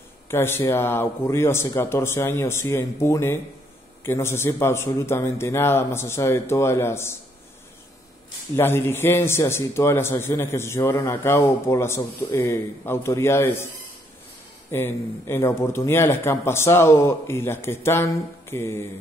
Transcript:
Que haya ocurrido hace 14 años siga impune, que no se sepa absolutamente nada más allá de todas las diligencias y todas las acciones que se llevaron a cabo por las autoridades en la oportunidad, las que han pasado y las que están, que